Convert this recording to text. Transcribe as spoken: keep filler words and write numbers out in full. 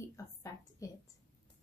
Affect it.